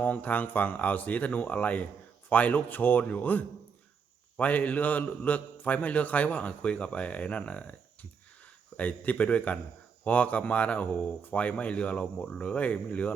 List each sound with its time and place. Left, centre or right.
0.0 s speech: left